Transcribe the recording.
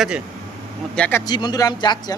আছে, দেখাচ্ছি বন্ধুরা, আমি যাচ্ছি।